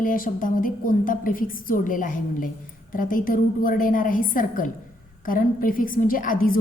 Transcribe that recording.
या शब्दामध्ये कोणता प्रिफिक्स जोडलेला आहे म्हणले. तर आता इथं रूट वर्ड येणार आहे सर्कल, कारण प्रिफिक्स म्हणजे आधी.